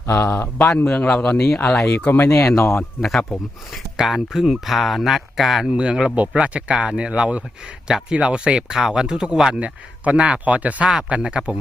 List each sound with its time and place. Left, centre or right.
0.1 s speech: left
0.9 s speech: left
1.7 s speech: centre
2.2 s speech: left
3.0 s speech: centre
3.9 s speech: centre
5.6 s speech: centre
9.6 s speech: right
11.1 s speech: centre